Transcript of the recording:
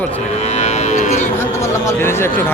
বলছেন এটা? 30 ভাঙতে বললাম অল্প। 30 একটু।